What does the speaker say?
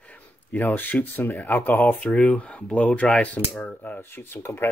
You know, shoot some alcohol through, blow dry some, or shoot some compressed